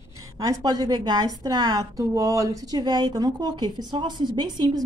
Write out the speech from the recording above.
Mas pode agregar extrato, óleo, se tiver aí, então não coloquei, fiz só assim, bem simples.